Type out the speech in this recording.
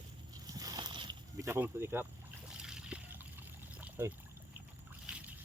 สวัสดีครับผมสวัสดีครับ เฮ้ย